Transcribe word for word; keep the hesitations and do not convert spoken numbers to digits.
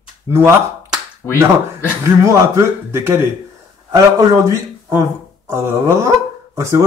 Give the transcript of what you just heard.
Noir. Oui. Non, l'humour un peu décalé. Alors aujourd'hui, on, on se